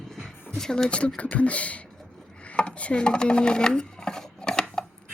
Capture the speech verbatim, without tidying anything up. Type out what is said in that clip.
İnşallah açılıp kapanır. Şöyle deneyelim.